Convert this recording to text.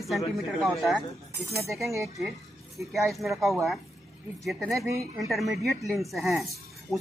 Centimetre का होता है। इसमें देखेंगे एक चीज़ कि क्या इसमें रखा हुआ है कि जितने भी इंटरमीडिएट लिंक्स हैं।